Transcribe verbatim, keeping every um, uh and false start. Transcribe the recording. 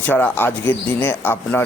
এছাড়া আজকের দিনে আপনার।